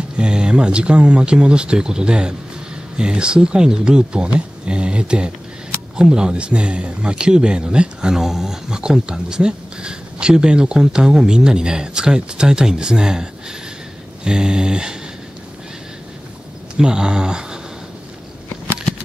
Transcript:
まあ、時間を巻き戻すということで、数回のループをね、得て、ホムラはですね、まあ、キューベイのね、まあ、魂胆ですね。キューベイの魂胆をみんなにね、伝えたいんですね。まあ、